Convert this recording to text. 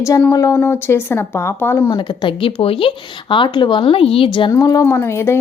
జన్మలోనో చేసిన పాపాలు మనకు తగ్గిపోయి వాటి వలన ఈ జన్మలో మనం ఏదైనా.